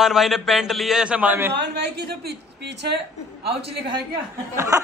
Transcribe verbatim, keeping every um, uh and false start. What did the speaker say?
भाई ने पैंट ली है ऐसे मामे। मान भाई की जो पीछे आउच लिखा है क्या?